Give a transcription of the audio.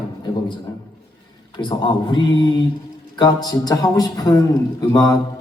앨범이잖아요. 그래서 아, 우리가 진짜 하고 싶은 음악.